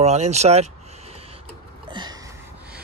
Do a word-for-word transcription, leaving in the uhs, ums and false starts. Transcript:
On inside.